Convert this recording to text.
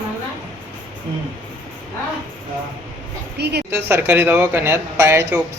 ठीक आहे. तर सरकारी दवाखान्यात पायाच्या.